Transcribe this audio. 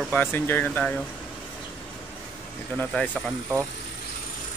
Passenger na tayo. Dito na tayo sa kanto.